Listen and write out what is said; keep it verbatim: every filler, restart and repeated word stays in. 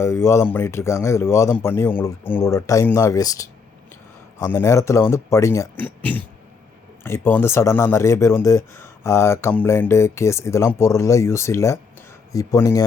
விவாதம் பண்ணிகிட்ருக்காங்க. இதில் விவாதம் பண்ணி உங்களுக்கு உங்களோட டைம் தான் வேஸ்ட். அந்த நேரத்தில் வந்து படிங்க. இப்போ வந்து சடனாக நிறைய பேர் வந்து கம்ப்ளைண்ட்டு, கேஸ் இதெல்லாம் போடுறதுல யூஸ் இல்லை. இப்போ நீங்கள்.